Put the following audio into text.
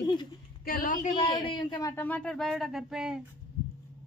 के लौकी बायोड़ी, के मां टमाटर बायोड़ा घर पे।